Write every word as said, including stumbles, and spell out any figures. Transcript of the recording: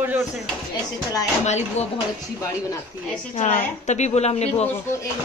जोर से ऐसे चलाया। हमारी बुआ बहुत अच्छी बाड़ी बनाती है। ऐसे चलाया। हाँ, तभी बोला हमने बुआ को। एक।